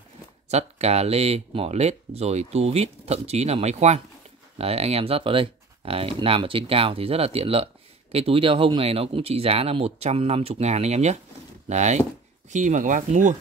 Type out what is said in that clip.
dắt cà lê, mỏ lết, rồi tua vít, thậm chí là máy khoan. Đấy, anh em dắt vào đây. Đấy, làm ở trên cao thì rất là tiện lợi. Cái túi đeo hông này nó cũng trị giá là 150.000 anh em nhé. Đấy, khi mà các bác mua.